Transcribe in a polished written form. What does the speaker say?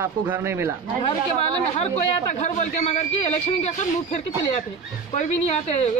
आपको घर नहीं मिला? घर के बारे में हर कोई आता घर बोल के, मगर कि इलेक्शन के वक्त मुंह फेर के चले जाते, कोई भी नहीं आते।